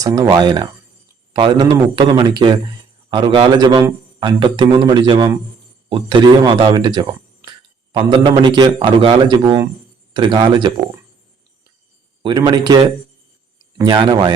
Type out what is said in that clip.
പ്രസംഗ വായന. 11:30 മണിക്ക് അറുകാല ജപം, 53 മണി ജപം, ഉത്തരീയ മാതാവിന്റെ ജപം. 12 മണിക്ക് അറുകാല ജപവും ത്രികാല ജപവും. 1 മണിക്ക് ജ്ഞാനവായന.